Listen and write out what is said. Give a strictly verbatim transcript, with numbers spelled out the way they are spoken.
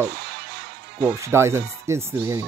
Well, she dies instantly anyway.